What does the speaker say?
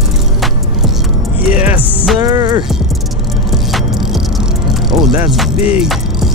Yes, sir. Oh, that's big.